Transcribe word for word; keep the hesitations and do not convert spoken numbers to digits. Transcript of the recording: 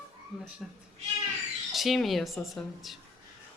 Başlat. Çiğ mi yiyorsun Sametciğim?